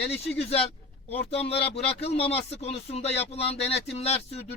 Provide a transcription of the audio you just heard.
Gelişigüzel ortamlara bırakılmaması konusunda yapılan denetimler sürdürülüyor.